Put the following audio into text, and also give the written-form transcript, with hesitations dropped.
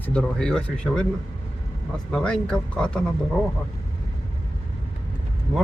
Ці дороги. І ось, якщо видно, у нас новенька вкатана дорога.